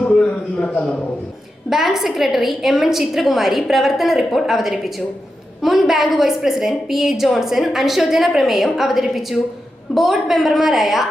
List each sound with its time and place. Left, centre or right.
0.1 s a man's voice: left
1.7 s a woman's voice: centre